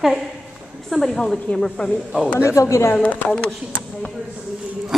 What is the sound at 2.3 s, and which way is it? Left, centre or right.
Speech, left.